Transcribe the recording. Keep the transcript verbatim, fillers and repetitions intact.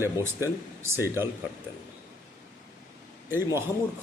বসতেন, সেই ডাল কাটতেন। এই মহামূর্খ।